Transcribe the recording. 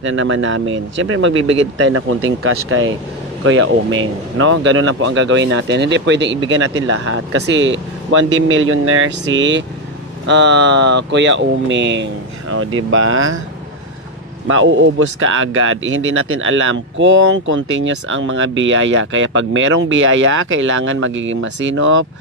Na naman namin. Siyempre magbibigay tayo ng konting cash kay Kuya Omeng, no? Ganun lang po ang gagawin natin. Hindi pwedeng ibigay natin lahat kasi one day millionaire si Kuya Omeng. O, di ba? Mauubos ka agad. Eh, hindi natin alam kung continuous ang mga biyaya. Kaya pag merong biyaya, kailangan magiging masinop.